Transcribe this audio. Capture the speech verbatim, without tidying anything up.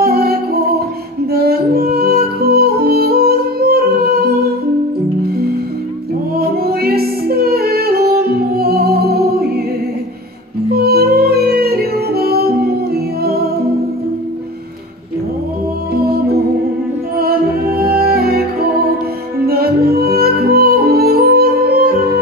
Daleko, daleko od mora, tamo je selo moje, tamo je ljubav moja. Tamo daleko, daleko od mora.